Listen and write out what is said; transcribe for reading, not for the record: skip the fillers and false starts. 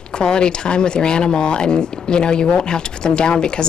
Quality time with your animal, and you know, you won't have to put them down because